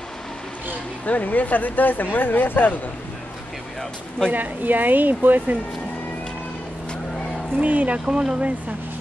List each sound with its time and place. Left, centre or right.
1.0 s speech: left
4.3 s speech: right
7.6 s speech: right
8.0 s speech: centre